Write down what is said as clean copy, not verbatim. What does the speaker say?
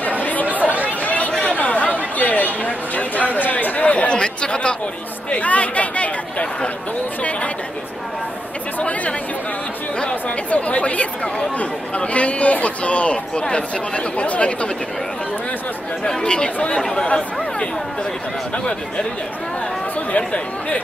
それかまあ半径200メーターぐらいでここめっちゃ硬。してあー、痛い痛い痛い。みたいな、どうしようかなって思ってるんですよ。え、そこ骨じゃないんですか？ YouTuber さんえ、そこ凝りですか？うん、肩甲骨をこうやって背骨とこうつなぎ止めてるお願いしますみたいな。筋肉。そういうのだから意見いただけたら名古屋でもやれるじゃないですか。そういうのやりたいんで。